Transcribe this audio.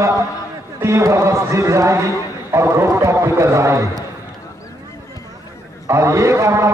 Team जीत जाएगी और group top कर जाएगी। और ये।